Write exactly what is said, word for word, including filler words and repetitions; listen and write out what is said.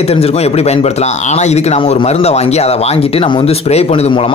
தெரிஞ்சிருக்கும் எப்படி பயன்படுத்தலாம். ஆனால் இதுக்கு நாம ஒரு மருந்தை வாங்கி அதை வாங்கிட்டு நம்ம வந்து ஸ்ப்ரே பண்ணது மூலமா.